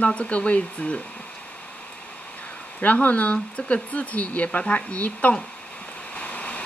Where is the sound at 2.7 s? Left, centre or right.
Left.